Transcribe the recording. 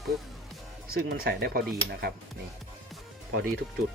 ปึ๊บ ซึ่งมันใส่ได้พอดีนะครับนี่ พอดีทุกจุด